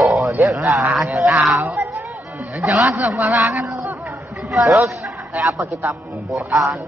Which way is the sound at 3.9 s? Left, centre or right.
Right.